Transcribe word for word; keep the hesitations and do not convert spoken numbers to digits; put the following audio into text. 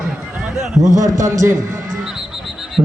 Rover Tanzim.